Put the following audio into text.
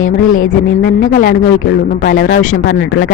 റിലീജിയനെയും തന്നെ കല്യാണം കഴിക്കുള്ളൂ എന്നും പല പ്രാവശ്യം പറഞ്ഞിട്ടുള്ള.